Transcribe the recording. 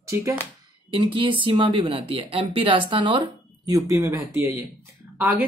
ठीक है, इनकी ये सीमा भी बनाती है। एमपी, राजस्थान और यूपी में बहती है ये। आगे।